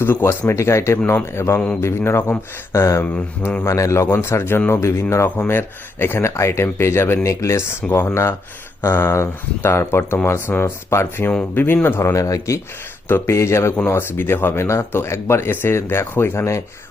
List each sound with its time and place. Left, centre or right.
0.0 s speech: left
12.1 s speech: left
13.1 s speech: left
14.2 s speech: left